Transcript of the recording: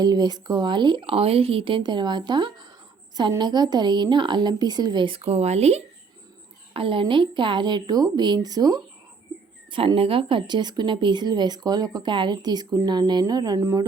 వేసుకోవాలి. Oil heat అయిన తర్వాత సన్నగా తరిగిన అల్లం పీసులు వేసుకోవాలి. అలానే క్యారెట్, బీన్స్ సన్నగా కట్ చేసుకున్న పీసులు వేసుకోవాలి. ఒక క్యారెట్ తీసుకున్నాను నేను, 2-3.